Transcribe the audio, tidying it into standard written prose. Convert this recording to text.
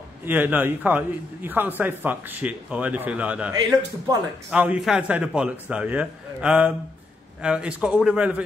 Yeah, no, you can't. You can't say fuck, shit, or anything like that. It looks the bollocks. Oh, you can say the bollocks though, yeah. It's got all the relevant